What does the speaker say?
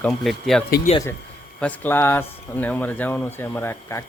Complete તૈયાર થઈ ગયા છે, ફર્સ્ટ ક્લાસ. અને અમારે જવાનું છે અમારા કાકી.